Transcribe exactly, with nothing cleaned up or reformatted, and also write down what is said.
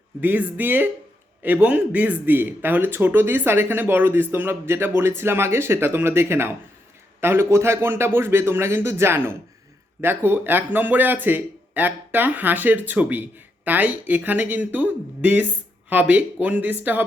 This দিয়ে এবং this দিয়ে। তাহলে ছোট দিস আর এখানে বড় দিস, তোমরা যেটা বলেছিলাম আগে সেটা তোমরা দেখে নাও। তাহলে কোথায় কোনটা বসবে তোমরা কিন্তু জানো। দেখো, এক নম্বরে আছে একটা হাঁসের ছবি, তাই এখানে কিন্তু দিস হবে। কোন দিসটা হবে?